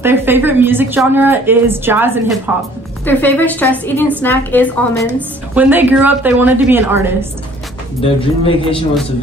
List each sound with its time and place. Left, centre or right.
0.0 s speech: centre
3.1 s a woman's voice: centre
5.5 s a woman's voice: centre
8.0 s speech: centre